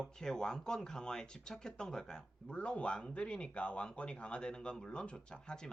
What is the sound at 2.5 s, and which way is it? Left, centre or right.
Speech, left.